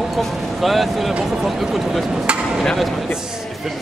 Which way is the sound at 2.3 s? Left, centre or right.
Right.